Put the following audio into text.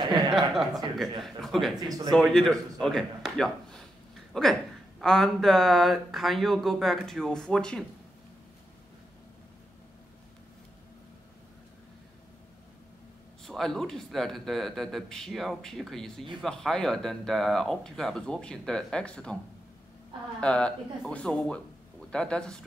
Yeah, right, it's huge, Okay. Yeah, that's Okay. So you do, okay, yeah. Okay, and can you go back to 14? So I noticed that the PL peak is even higher than the optical absorption, the exciton. Because So that's